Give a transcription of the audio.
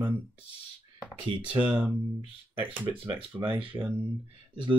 Key terms, extra bits of explanation. There's